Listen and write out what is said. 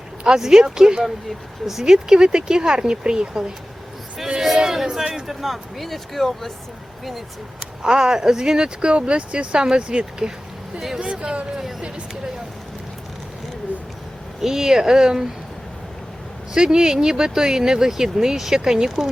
А звідки ви такі гарні приїхали? Ліцей інтернат. Вінницької області, Вінниці. А з Вінницької області саме звідки? Тиврівський район. І сьогодні нібито і не вихідний, ще канікул.